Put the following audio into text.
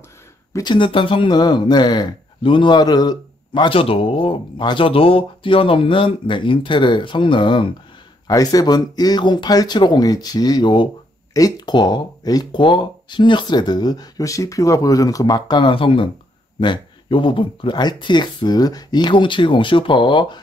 미친 듯한 성능, 네, 르누아르 마저도 뛰어넘는, 네, 인텔의 성능, i7 108750H 요 8코어 16thread 요 CPU가 보여주는 그 막강한 성능, 네, 요 부분, 그리고 RTX 2070 슈퍼.